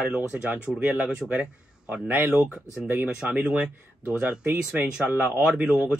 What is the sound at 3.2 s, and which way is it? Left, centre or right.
Speech, centre.